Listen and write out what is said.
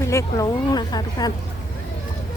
เล็กลงนะคะทุกท่าน